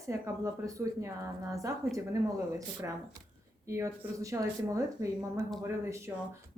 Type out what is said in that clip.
Яка була присутня на заході, вони молились окремо. І от прозвучали ці молитви, і мами говорили, що